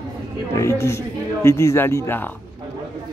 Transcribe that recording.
Ils disent Alida.